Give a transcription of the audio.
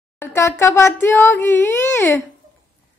काका बाती होगी।